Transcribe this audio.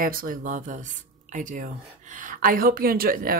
I absolutely love this. I do. I hope you enjoyed.